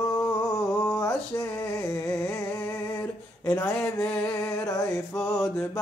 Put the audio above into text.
אשר אל עבר האפוד.